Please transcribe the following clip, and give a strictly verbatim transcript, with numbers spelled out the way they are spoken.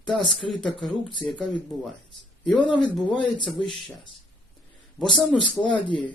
Та скрита корупція, яка відбувається. І вона відбувається весь час. Бо саме в складі